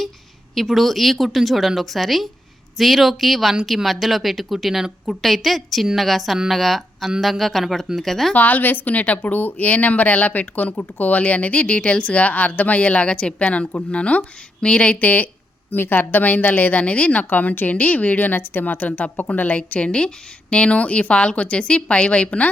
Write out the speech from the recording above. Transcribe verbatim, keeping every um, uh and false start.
ఇప్పుడు ఈ కుట్టును చూడండి ఒకసారి. జీరోకి వన్కి మధ్యలో పెట్టి కుట్టిన కుట్టు అయితే చిన్నగా సన్నగా అందంగా కనపడుతుంది కదా. ఫాల్ వేసుకునేటప్పుడు ఏ నెంబర్ ఎలా పెట్టుకొని కుట్టుకోవాలి అనేది డీటెయిల్స్గా అర్థమయ్యేలాగా చెప్పాను అనుకుంటున్నాను. మీరైతే మీకు అర్థమైందా లేదా అనేది నాకు కామెంట్ చేయండి. వీడియో నచ్చితే మాత్రం తప్పకుండా లైక్ చేయండి. నేను ఈ ఫాల్కి వచ్చేసి పై వైపున.